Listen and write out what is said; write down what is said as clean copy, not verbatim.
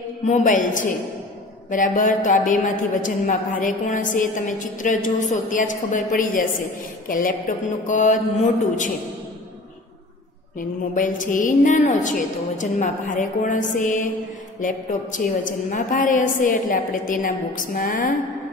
Mobile છે, બરાબર? તો આ બેમાંથી વજનમાં ભારે કોણ હશે? તમે ચિત્ર જોશો ત્યાં જ ખબર પડી જશે કે લેપટોપનું કદ મોટું છે ને મોબાઈલ છે એ નાનો છે. તો વજનમાં ભારે કોણ હશે? લેપટોપ છે વજનમાં ભારે હશે, એટલે આપણે તેના બોક્સમાં.